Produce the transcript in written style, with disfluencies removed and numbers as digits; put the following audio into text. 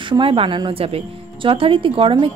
সময় বানানো যাবে। যথারীতি গরমে।